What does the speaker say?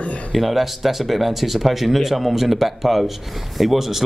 You know, that's a bit of anticipation. He knew someone was in the back post. He wasn't.